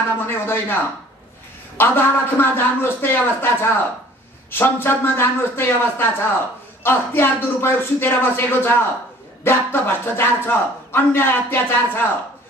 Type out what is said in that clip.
हुने हुँदैन। अदालतमा जानुहोस् त्यही अवस्था छ, संसदमा जानुहोस् त्यही अवस्था छ, अख्तियार दुरुपयोग सुतेर बसेको छ, व्याप्त भ्रष्टाचार छ, अन्याय अत्याचार छ।